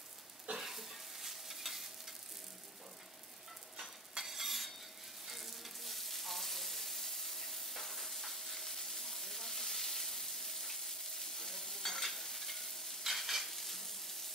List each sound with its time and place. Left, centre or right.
0.6 s stir: centre
4.2 s stir: centre
5.3 s frying: centre
7.1 s stir: centre
13.0 s stir: centre